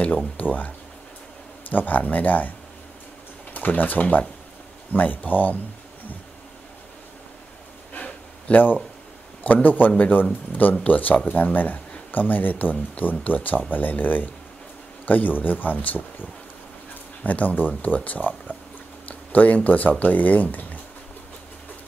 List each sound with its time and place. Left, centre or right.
0.4 s speech: left
1.7 s speech: left
3.5 s speech: left
7.9 s a sound: left
9.4 s speech: left